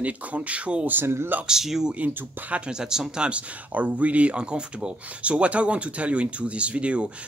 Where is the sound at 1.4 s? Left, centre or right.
Centre.